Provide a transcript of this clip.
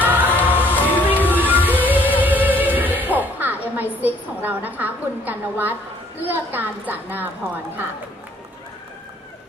6 ค่ะ MI6 ของเรานะคะ คุณกันวัฒน์เกื้อการจนาพรค่ะ